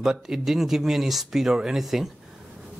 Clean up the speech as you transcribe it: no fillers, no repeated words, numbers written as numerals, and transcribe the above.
But it didn't give me any speed or anything.